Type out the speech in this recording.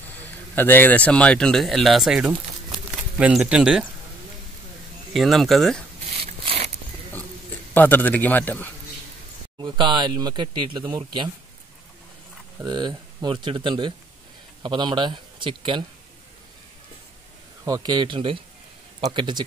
അത് ഏകദേശം ആയിട്ടുണ്ട്, എല്ലാ സൈഡും വെന്തിട്ടുണ്ട്. ഇനി നമുക്കത് പാത്രത്തിലേക്ക് മാറ്റാം. നമുക്ക് കാലിന്മേൽ കെട്ടിയിട്ടുള്ളത് മുറിക്കാം. അത് മുറിച്ചെടുത്തിട്ടുണ്ട്. അപ്പോൾ നമ്മുടെ ചിക്കൻ ഓക്കെ ആയിട്ടുണ്ട്. Bucket chicken.